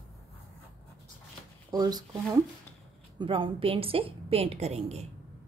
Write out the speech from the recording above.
और उसको हम ब्राउन पेंट से पेंट करेंगे।